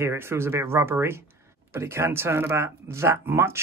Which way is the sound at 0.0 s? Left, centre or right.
Centre.